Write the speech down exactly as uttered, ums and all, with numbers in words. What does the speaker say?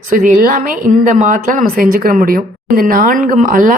So இது எல்லாமே இந்த மாதத்தில் நம்ம செஞ்சுக்கிற முடியும். இந்த நான்கு அல்லாஹ்.